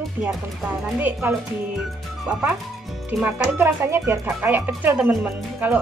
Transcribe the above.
Biar kental. Nanti kalau dimakan itu rasanya biar gak kayak pecel teman-teman. Kalau